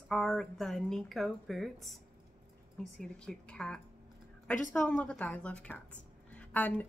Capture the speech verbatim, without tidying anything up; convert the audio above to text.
Are the Nico boots. You see the cute cat. I just fell in love with that. I love cats. And